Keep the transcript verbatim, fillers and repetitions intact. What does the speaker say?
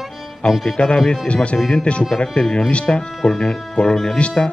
Aunque cada vez es más evidente su carácter unionista, colonialista.